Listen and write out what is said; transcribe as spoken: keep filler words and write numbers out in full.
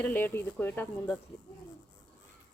Late, ఇది కోయటాకు ముందు వస్తుంది.